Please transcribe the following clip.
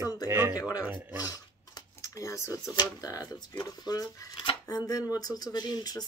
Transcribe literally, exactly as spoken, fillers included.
Something. Okay, whatever. Yeah, yeah, yeah. Yeah, so it's about that. That's beautiful. And then what's also very interesting.